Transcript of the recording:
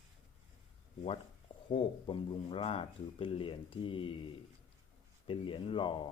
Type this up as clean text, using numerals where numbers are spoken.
วัดโคกบำรุงราษฎร์ถือเป็นเหรียญที่ เป็นเหรียญหล่อ